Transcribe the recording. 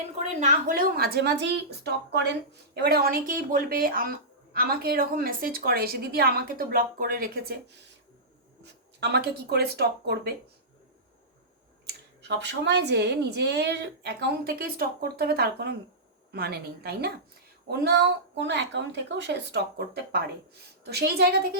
করে না হলেও মাঝে মাঝেই স্টক করেন। এবারে অনেকেই বলবে, আমাকে এরকম মেসেজ করে এসে, দিদি আমাকে তো ব্লক করে রেখেছে, আমাকে কি করে স্টক করবে? সব সময় যে নিজের অ্যাকাউন্ট থেকেই স্টক করতে হবে তার কোনো মানে নেই, তাই না? অন্য কোনো অ্যাকাউন্ট থেকেও সে স্টক করতে পারে। তো সেই জায়গা থেকে।